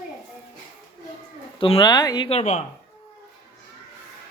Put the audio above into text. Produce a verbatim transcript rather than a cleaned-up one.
তোমরা ই করবা।